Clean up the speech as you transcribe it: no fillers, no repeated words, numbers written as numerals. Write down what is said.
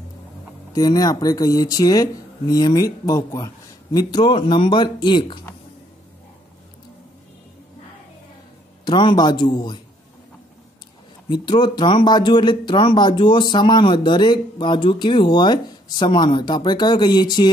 તેને આપણે કહીએ છીએ નિયમિત બહુકોણ. મિત્રો, નંબર 1, ત્રણ બાજુ હોય. મિત્રો, ત્રણ બાજુ એટલે ત્રણ બાજુઓ સમાન હોય, દરેક બાજુ કેવી હોય? સમાન હોય. તો આપણે કયો કહીએ છીએ?